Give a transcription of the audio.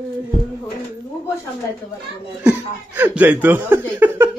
লুবও সামলাইতে পারতো না। যাইতো। যাইতো। ঠিক।